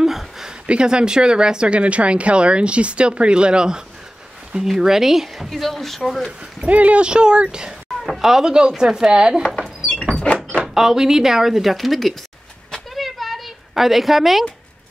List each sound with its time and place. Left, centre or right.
0.0 s a sound: centre
0.5 s speech: centre
6.6 s speech: right
8.0 s speech: centre
10.7 s speech: centre
12.9 s a sound: centre